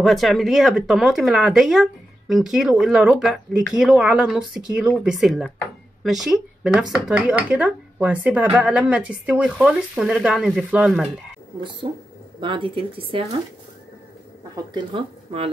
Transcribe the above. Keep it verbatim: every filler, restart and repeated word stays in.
وهتعمليها بالطماطم العادية من كيلو الا ربع لكيلو على نص كيلو بسلة، ماشي، بنفس الطريقة كده. وهسيبها بقى لما تستوي خالص ونرجع نضيف لها الملح. بصوا بعد تلت ساعة هحط لها معلقه.